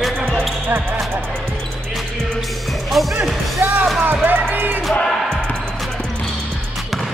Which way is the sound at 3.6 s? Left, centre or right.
Right.